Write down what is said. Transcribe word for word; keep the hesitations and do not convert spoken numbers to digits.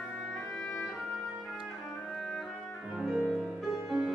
(no speech)